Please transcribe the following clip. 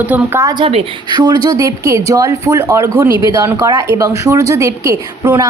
প্রথম কাজ হবে সূর্যদেবকে জল, ফুল, অর্ঘ্য নিবেদন করা এবং সূর্যদেবকে প্রণাম।